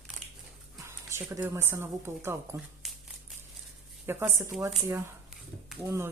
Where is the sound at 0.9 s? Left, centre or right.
Centre.